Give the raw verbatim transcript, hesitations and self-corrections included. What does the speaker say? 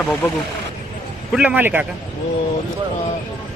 भाऊ बघू. कुठला माल आहे काका?